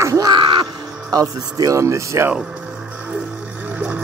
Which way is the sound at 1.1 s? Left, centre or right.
Right.